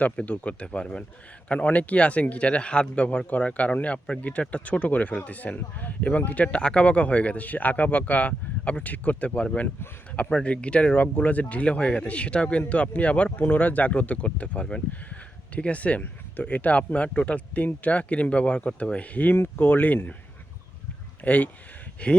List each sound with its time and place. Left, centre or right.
0.0 s speech: left
13.4 s speech: left
21.2 s speech: left